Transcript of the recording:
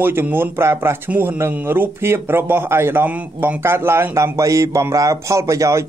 មួយចំនួនប្រើប្រាស់ឈ្មោះនិងរូបភាពរបស់ឯកឧត្តមបង្កើតឡើងដើម្បីបម្រើផលប្រយោជន៍។